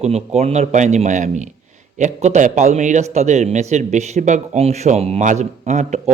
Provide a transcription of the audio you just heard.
কোনো কর্নার পায়নি মায়ামি। এক কথায় পালমেইরাস তাদের ম্যাচের বেশিরভাগ অংশ মাঝমাঠ।